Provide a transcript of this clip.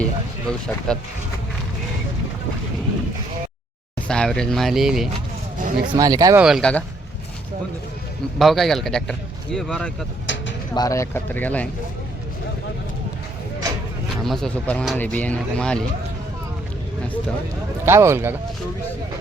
बघू शकतात. ॲव्हरेज माल येईल, मिक्स माल आहे. काय भाव गेला काका? भाव काय गेला का ट्रॅक्टर? ये 12 71. 1271 गेला आहे. हा मस्त सुपर माल आहे, बियाण्याचा माल आहे मस्त. काय भाव गेला काका?